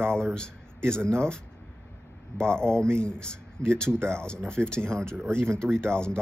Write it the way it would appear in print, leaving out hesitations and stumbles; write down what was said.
is enough, by all means, get $2,000 or $1,500 or even $3,000.